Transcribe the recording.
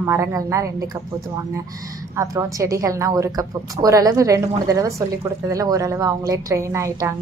மரங்கள்னால் 2 cup ஊற்றுவாங்க. அப்புறம் செடிகள்னால் 1 cup. ஓரளவு 2-3 தடவை சொல்லி கொடுத்ததில் ஓரளவு அவங்களே ட்ரெயின் ஆகிட்டாங்க.